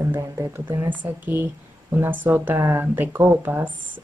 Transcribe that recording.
Ascendente. Tú tienes aquí una sota de copas.